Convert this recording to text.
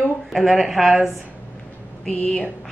And then it has the